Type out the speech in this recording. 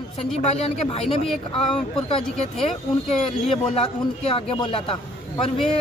संजीव बालियान के भाई ने भी एक पुरकाजी के थे, उनके लिए बोला, उनके आगे बोला था, पर वे।